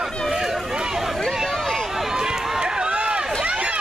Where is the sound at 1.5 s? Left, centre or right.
Centre.